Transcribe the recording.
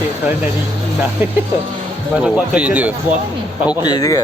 Saya dari Masa buat Oh, okey je. kerja Tak bos. Tak bos. Okey je kan?